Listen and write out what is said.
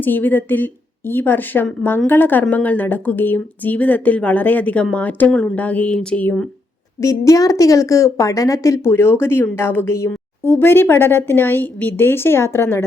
ജീവിതത്തിൽ ഈ വർഷം മംഗളകർമ്മങ്ങൾ നടക്കുകയും ജീവിതത്തിൽ വളരെയധികം മാറ്റങ്ങൾ ഉണ്ടാകുകയും ചെയ്യും. വിദ്യാർത്ഥികൾക്ക് പഠനത്തിൽ പുരോഗതി ഉണ്ടാവുകയും ഉപരിപഠനത്തിനായി വിദേശയാത്ര.